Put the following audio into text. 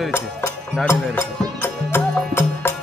दाढी.